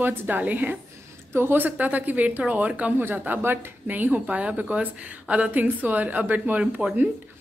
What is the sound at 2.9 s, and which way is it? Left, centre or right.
Speech, right.